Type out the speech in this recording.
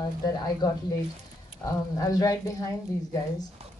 That I got late. I was right behind these guys.